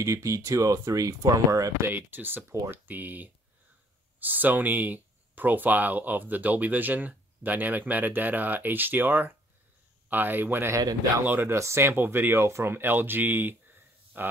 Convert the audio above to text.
UDP203 firmware update to support the Sony profile of the Dolby Vision Dynamic Metadata HDR. I went ahead and downloaded a sample video from LG.